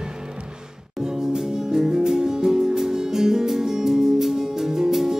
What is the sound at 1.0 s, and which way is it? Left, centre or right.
Music, right.